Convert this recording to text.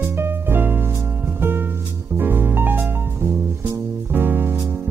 (no speech)